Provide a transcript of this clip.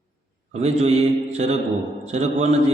હવે જોઈએ સરગવો. સરગવાના જે